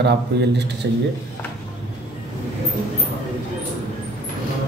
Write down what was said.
अगर आपको ये लिस्ट चाहिए।